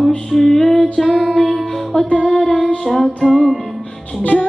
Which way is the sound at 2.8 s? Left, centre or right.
Centre.